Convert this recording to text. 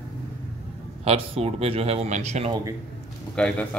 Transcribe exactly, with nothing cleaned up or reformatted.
हर suit पे जो है वो मेंशन होगी बाकायदा।